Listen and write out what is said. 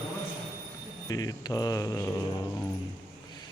Sitaram.